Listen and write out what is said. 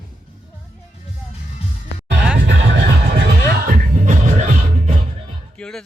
হ্যাঁ? কি ওটা?